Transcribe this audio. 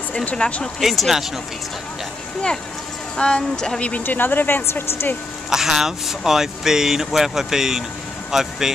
International Peace Day. International Peace Day, yeah. Yeah. And have you been doing other events for today? I have. Where have I been? I've been.